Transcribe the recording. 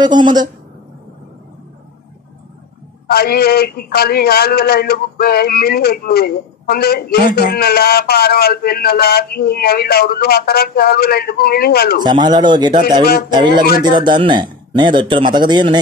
කොහොමද? අයියේ ඒක කලින් යාළු වෙලා ඉඳපු මිනිහෙක්ලු ඒක. හොඳේ ගේ පෙන්නලා පාරවල් පෙන්නලා ගිහින් ඇවිල්ලා අවුරුදු 4ක් යාළු වෙලා ඉඳපු මිනිහලු. සමහරවිට ඔය ගෙටත් ඇවිල්ලා ගිහින් තියෙනවද දන්නේ නැහැ නේද? ඔච්චර මතක තියෙන්නේ නේ.